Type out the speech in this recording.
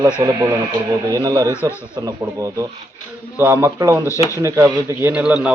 ಸೌಲಭ್ಯಗಳನ್ನು ಕೊಡ್ಬೋದು, ಏನೆಲ್ಲ ರಿಸೋರ್ಸಸ್ಸನ್ನು ಕೊಡ್ಬೋದು, ಸೊ ಆ ಮಕ್ಕಳ ಒಂದು ಶೈಕ್ಷಣಿಕ ಅಭಿವೃದ್ಧಿಗೆ ಏನೆಲ್ಲ ನಾವು.